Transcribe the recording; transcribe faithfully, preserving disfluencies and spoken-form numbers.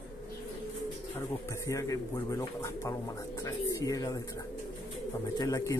Algo especial que vuelve loca las palomas, las tres ciegas detrás. Para meterla aquí.